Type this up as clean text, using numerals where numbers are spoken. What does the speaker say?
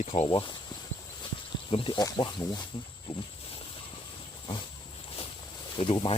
เขาบ่ หรือมันที่ออกบ่หนูหลุม เอา ไปดูไม้